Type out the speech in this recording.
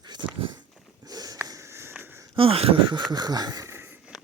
Ах-ха-ха-ха.